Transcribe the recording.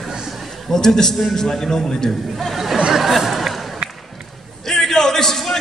Well, do the spoons like you normally do. Here we go. This is